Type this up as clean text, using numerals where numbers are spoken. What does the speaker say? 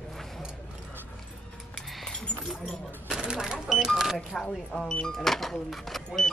I got something coming to Cali in a couple of weeks.